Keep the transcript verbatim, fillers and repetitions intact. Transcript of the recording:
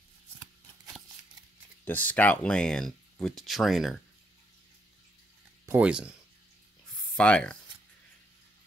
The Scoutland with the trainer. Poison. Fire.